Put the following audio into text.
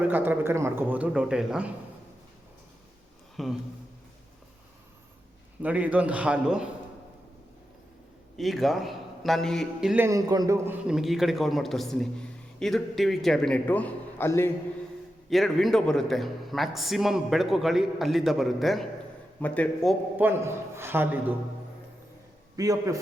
ಬೇಕು, ಆ ಥರ ಬೇಕಾದ್ರೆ ಮಾಡ್ಕೋಬೋದು, ಡೌಟೇ ಇಲ್ಲ. ನೋಡಿ, ಇದೊಂದು ಹಾಲು. ಈಗ ನಾನು ಇಲ್ಲೇ ನಿಂತ್ಕೊಂಡು ನಿಮಗೆ ಈ ಕಡೆ ಕವರ್ ಮಾಡಿ ತೋರಿಸ್ತೀನಿ. ಇದು TV cabinet. ಅಲ್ಲಿ ಎರಡು ವಿಂಡೋ ಬರುತ್ತೆ. ಮ್ಯಾಕ್ಸಿಮಮ್ ಬೆಳಕು ಗಾಳಿ ಅಲ್ಲಿದ್ದ ಬರುತ್ತೆ. ಮತ್ತು ಓಪನ್ ಹಾಲ್ ಇದು. POP.